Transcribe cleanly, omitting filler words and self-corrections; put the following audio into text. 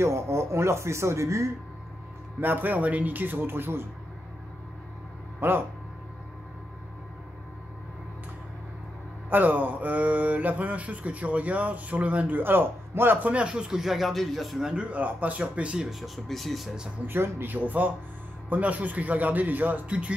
On leur fait ça au début, mais après on va les niquer sur autre chose. Voilà. Alors, la première chose que tu regardes sur le 22. Alors, moi, la première chose que je vais regarder déjà sur le 22, alors pas sur PC, parce que sur PC ça fonctionne, les gyrophares. Première chose que je vais regarder déjà tout de suite.